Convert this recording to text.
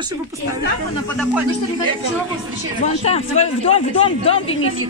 Вон на подоконнике. Вон там, в дом, в дом, в дом принеси.